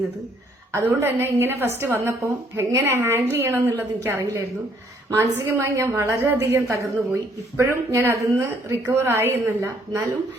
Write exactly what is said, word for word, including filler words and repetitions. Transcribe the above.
അതുകൊണ്ട് തന്നെ ഇങ്ങനെ ഫസ്റ്റ് വന്നപ്പോൾ എങ്ങനെ ഹാൻഡിൽ ചെയ്യണം എന്നുള്ളത് എനിക്ക് അറിയില്ലായിരുന്നു. മാനസികമായി ഞാൻ വളരെയധികം തകർന്നു പോയി. ഇപ്പോഴും ഞാൻ അതിൽ നിന്ന് റിക്കവർ ആയി എന്നല്ല, എന്നാലും.